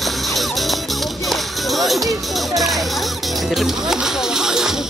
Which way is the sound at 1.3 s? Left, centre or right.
Centre.